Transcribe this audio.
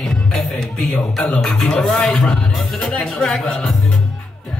F-A-B-O-L-O-U-S. All right, on to the next track.